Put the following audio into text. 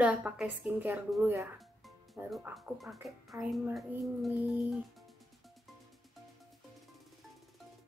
Udah pakai skincare dulu ya, baru aku pakai primer ini.